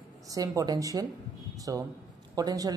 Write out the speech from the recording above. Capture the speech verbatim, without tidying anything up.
Same potential. So potential.